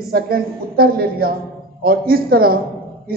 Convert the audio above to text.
Second उत्तर ले लिया और इस तरह।